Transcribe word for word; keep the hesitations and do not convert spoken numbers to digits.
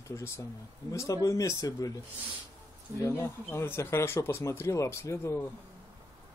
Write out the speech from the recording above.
То же самое. Мы с тобой вместе были. И она, она тебя хорошо посмотрела, обследовала.